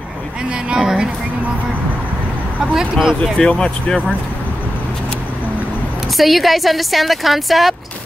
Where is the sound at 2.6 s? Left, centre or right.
Centre.